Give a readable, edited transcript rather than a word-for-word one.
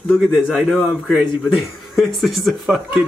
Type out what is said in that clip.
Look at this. I know I'm crazy, but this is a fucking...